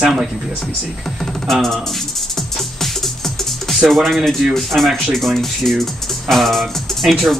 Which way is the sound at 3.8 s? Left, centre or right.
Centre.